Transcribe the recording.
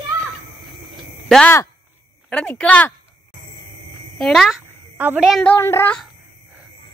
ഡാ, എടാ നിക്കടാ. എടാ അവിടെ എന്തോ ഉണ്ടോ?